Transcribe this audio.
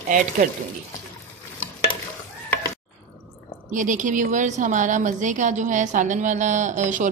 Add कर दूँगी। ये देखिए व्यूवर्स, हमारा मज़े का जो है सालन वाला शोरबा।